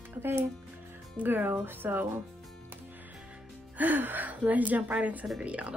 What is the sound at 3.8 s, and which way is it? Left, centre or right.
Speech, right.